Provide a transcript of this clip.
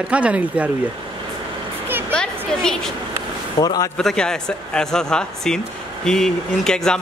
कहाँ जाने के लिए तैयार हुई है? बर्फ के बीच। और आज पता क्या ऐसा था सीन कि इनके एग्ज़ाम।